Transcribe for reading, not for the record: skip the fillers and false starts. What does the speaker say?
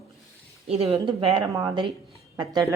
இது வந்து வேறு மாதிரி மெத்தடில்.